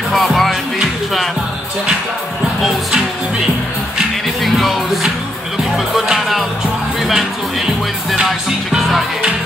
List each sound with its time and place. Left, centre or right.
0.1 s music: centre
4.4 s music: centre